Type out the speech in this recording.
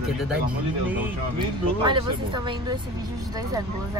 Queda da Disney. Olha, vocês estão vendo esse vídeo de dois ângulos.